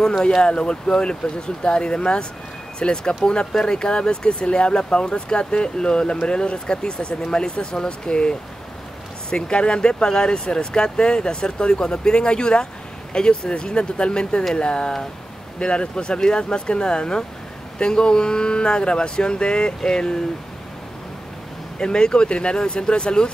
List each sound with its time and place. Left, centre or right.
0.0 s speech: left
0.4 s speech: left
9.3 s speech: left
21.7 s speech: left